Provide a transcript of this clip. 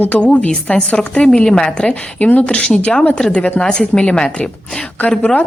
Болтову відстань 43 мм і внутрішній діаметр 19 мм. Карбюратор.